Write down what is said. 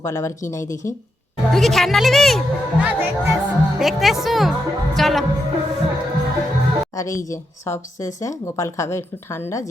গোপাল আবার কি নাই দেখি। তুই কি খেলনা নিবি? দেখতে এসছো? চলো। আর এই যে সব শেষে গোপাল খাবে একটু ঠান্ডা।